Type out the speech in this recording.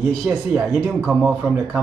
Yɛhyia se a yɛdi nkɔmmɔ from the.